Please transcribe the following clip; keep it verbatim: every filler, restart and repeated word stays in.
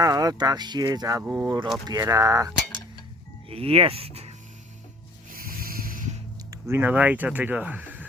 O tak się zabór opiera. Jest. Winowajca tego.